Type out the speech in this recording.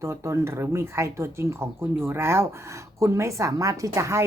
ตัวตนหรือมีใครตัวจริงของคุณอยู่แล้ว คุณไม่สามารถที่จะให้